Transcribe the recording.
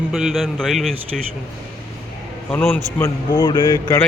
Wimbledon railway station announcement board, கடை.